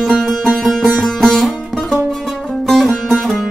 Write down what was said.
(no speech)